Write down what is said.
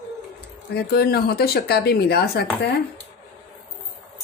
अगर कोई न हो तो शक्कर भी मिला सकते हैं।